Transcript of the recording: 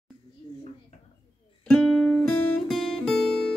(no speech)